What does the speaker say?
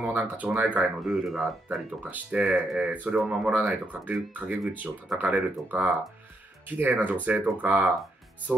なんか町内会のルールがあったりとかして、それを守らないと陰口を叩かれるとか、綺麗な女性とか、そ